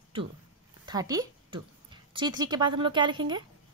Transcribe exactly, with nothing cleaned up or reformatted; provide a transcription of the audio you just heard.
two, thirty two. Three three के बाद हम लोग क्या लिखेंगे?